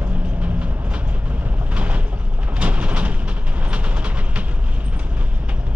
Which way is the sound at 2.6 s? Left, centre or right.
Right.